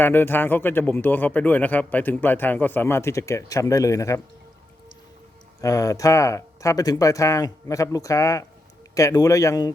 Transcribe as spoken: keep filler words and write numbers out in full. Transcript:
การเดินทางเขาก็จะบ่มตัวเขาไปด้วยนะครับ ไปถึงปลายทางก็สามารถที่จะแกะชำได้เลยนะครับ เอ่อถ้าถ้าไปถึงปลายทางนะครับ ลูกค้าแกะดูแล้วยัง